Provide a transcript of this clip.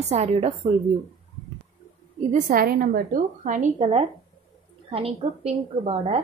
சாரியோட full view. இது saree number 2, honey colour, ஹனிக்கு pink border.